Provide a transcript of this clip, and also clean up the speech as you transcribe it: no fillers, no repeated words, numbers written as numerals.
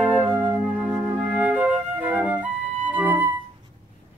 (no speech)